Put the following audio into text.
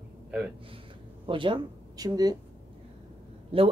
Evet. Hocam şimdi.